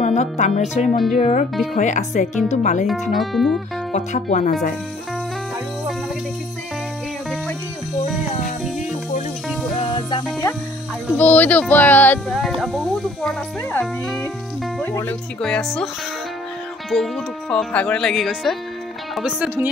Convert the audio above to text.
পুৰাণত তাম্ৰেশ্বৰী মন্দিৰৰ বিষয়ে আছে, কিন্তু মালিনী থানৰ কোনো কথা পোৱা নাযায়। আৰু আপোনালোকে দেখিছে, এই দেখুৱাই দি ওপৰলৈ, আমি সেই ওপৰলৈ উঠি যাম এতিয়া। আৰু বহুত ওপৰত। বহুত ওপৰত আছে। আমি ওপৰলৈ উঠি গৈ আছো। বহুত ওখ, ভাগৰে লাগি গৈছে। অৱশ্যে ধুনীয়া।